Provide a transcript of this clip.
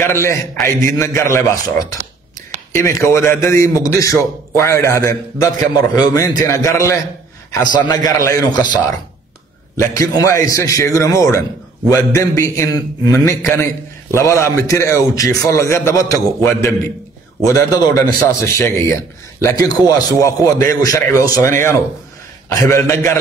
Gar leh Caydiidna garle baa socota. Iminka wadaadadii Muqdisho waxay idhaahdeen dadka marxuumiintiina gar leh, Xasanna garleh inuu ka saaro, laakiin uma aysan sheeginoo ma odhan waa dembi in ninkani labadaa mitir ee uu jiifo lagaga daba tago, waa dembi. Wadaadadoo dhani saasay sheegayaan, laakiin kuwaasi waa kuwa dayagu sharci bay u samaynayaanoo hebelna gar.